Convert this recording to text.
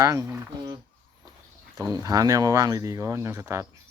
าง ต้องหาแนวมาวางดีๆก่อนยังสตาร์ท